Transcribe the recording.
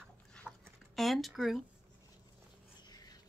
and grew.